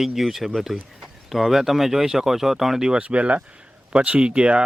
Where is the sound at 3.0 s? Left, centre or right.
Right.